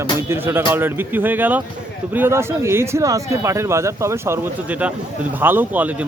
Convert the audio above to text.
3500 টাকা অলরেডি বিক্রি হয়ে গেল। তো প্রিয় দর্শক, এই ছিল আজকে পাটের বাজার। তবে সর্বোচ্চ যেটা যদি ভালো কোয়ালিটি।